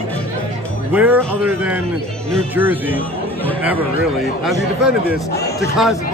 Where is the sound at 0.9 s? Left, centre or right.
Centre.